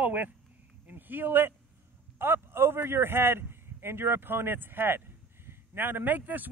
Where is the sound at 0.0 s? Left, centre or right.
Right.